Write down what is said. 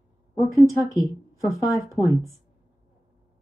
Or Kentucky, for 5 points.